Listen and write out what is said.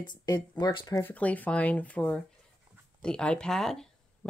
It works perfectly fine for the iPad.